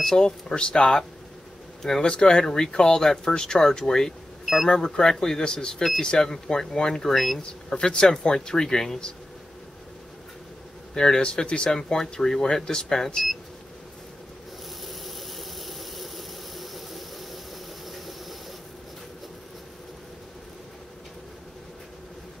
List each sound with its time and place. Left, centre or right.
0.0 s speech: centre
5.8 s speech: centre
7.7 s speech: left
11.0 s speech: centre
11.7 s speech: centre
14.9 s engine: centre
17.8 s squeal: centre